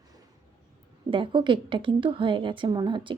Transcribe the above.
দেখো কেকটা কিন্তু হয়ে গেছে মনে হচ্ছে।